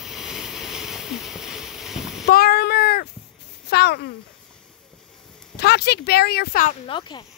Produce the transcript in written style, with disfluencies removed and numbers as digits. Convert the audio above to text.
Barmer Fountain. Toxic Barrier Fountain, okay.